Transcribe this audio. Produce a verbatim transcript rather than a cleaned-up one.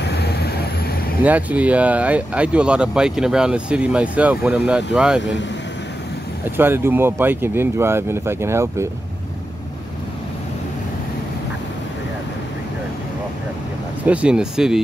Naturally, uh, I, I do a lot of biking around the city myself when I'm not driving. I try to do more biking than driving if I can help it. Especially in the city.